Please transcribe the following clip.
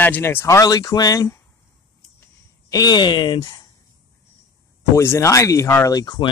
Imaginext Harley Quinn and Poison Ivy Harley Quinn.